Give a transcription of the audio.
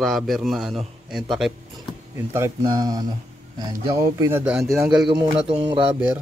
Rubber na ano, yung takip na ano. Ayan, diyan ko pinadaan. Tinanggal ko muna tong rubber.